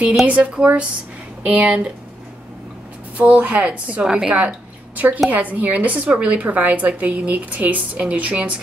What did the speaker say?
Feeties, of course, and full heads. So we've got turkey heads in here, and this is what really provides like the unique taste and nutrients.